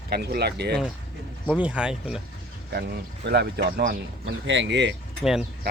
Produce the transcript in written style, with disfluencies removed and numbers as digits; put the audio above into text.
กันคนรักเด้ อืมบ่มีหายพุ่นน่ะ กันเวลาไปจอดนอนมันแพงดิ แม่น